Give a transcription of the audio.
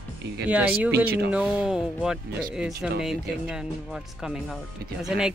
Yeah, You can just pinch you will it off. know what is the Just pinch it off with your main thing and what's coming out. As an With your hand.